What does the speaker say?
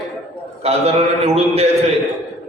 खासदारांना निवडून द्यायचंय.